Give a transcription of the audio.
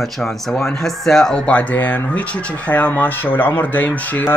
كان، سواء هسه أو بعدين، وهيك هيك الحياة ماشية والعمر دا يمشي.